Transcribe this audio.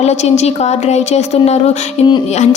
ఆలోచించి car drive చేస్తున్నారు అని.